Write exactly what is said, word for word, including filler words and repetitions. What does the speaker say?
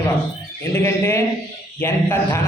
ఎందుకంటే ఎంత ధనం.